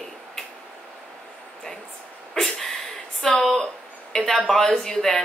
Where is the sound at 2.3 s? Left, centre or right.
Centre.